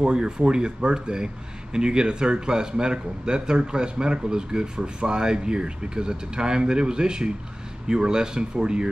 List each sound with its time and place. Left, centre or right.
0.0 s speech: right